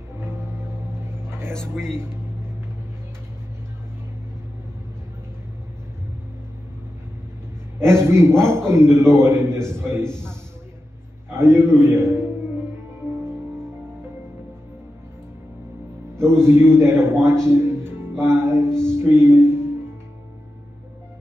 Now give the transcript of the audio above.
As we welcome the Lord in this place, hallelujah. Those of you that are watching live streaming,